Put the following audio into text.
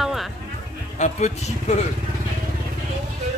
Không à? Un petit peu.